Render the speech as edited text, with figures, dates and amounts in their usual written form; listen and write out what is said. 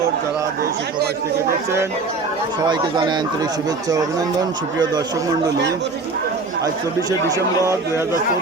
যারা দেশ ও প্রবাস থেকে দেখছেন সবাইকে জানাই আন্তরিক শুভেচ্ছা ও অভিনন্দন। সুপ্রিয় দর্শক মণ্ডলী, আজ 24শে ডিসেম্বর 2024।